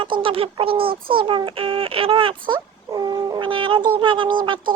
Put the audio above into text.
তিনটা ভাগ করে নিয়েছি এবং আরও আছে, মানে আরও দুই ভাগ আমি বাড়তি।